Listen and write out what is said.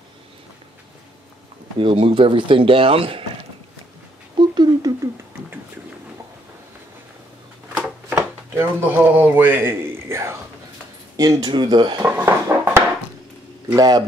We'll move everything down. Down the hallway into the lab.